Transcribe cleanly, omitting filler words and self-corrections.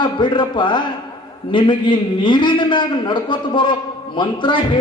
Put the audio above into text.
ಬಿಡ್ರಪ್ಪ, ನಿಮಗೆ ಈ ನೀರಿನ ಮ್ಯಾಗ ನಡ್ಕೋತ ಬರೋ ಮಂತ್ರ.